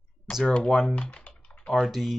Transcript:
01 RD.